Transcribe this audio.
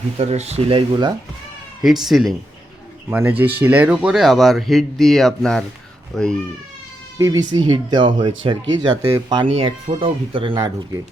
ভিতরের সেলাইগুলা hit ceiling, মানে যে সেলাইয়ের উপরে আবার হিট দিয়ে আপনার ওই পিভিসি হিট দেওয়া হয়েছে আর কি, যাতে পানি এক ফোঁটাও ভিতরে না ঢুকে।